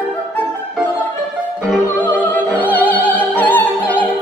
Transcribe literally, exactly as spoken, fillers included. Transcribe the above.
(no speech)